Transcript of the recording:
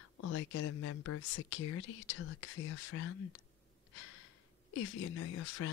While I get a member of security to look for your friend. If you know your friend.